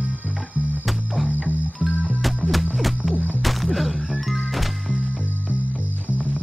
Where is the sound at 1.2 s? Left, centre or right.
Right.